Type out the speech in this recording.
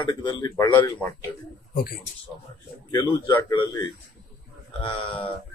ಕರ್ನಾಟಕದಲ್ಲಿ ಬಳ್ಳಾರಿಲಿ ಮಾಡ್ತಾ ಇದೀವಿ. ಕೆಲವು ಜಾಗಗಳಲ್ಲಿ.